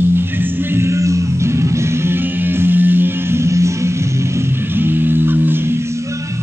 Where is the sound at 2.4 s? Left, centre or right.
Right.